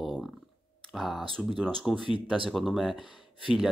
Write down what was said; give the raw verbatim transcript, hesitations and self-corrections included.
Ha subito una sconfitta, secondo me figlia.